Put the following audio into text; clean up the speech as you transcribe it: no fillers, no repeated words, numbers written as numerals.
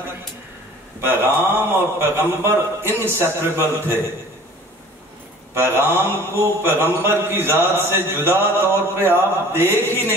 पैगाम और पैगंबर इनसेपरेबल थे। पैगाम को पैगंबर की ज़ात से जुदा तौर पे आप देख ही नहीं।